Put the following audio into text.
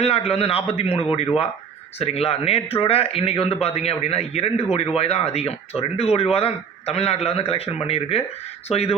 தமிழ்நாட்டில் வந்து 43 கோடி ரூபா, சரிங்களா? நேற்றோட இன்றைக்கி வந்து பார்த்தீங்க அப்படின்னா 2 கோடி ரூபாய் தான் அதிகம். ஸோ 2 கோடி ரூபா தான் தமிழ்நாட்டில் வந்து கலெக்ஷன் பண்ணியிருக்கு. ஸோ இது.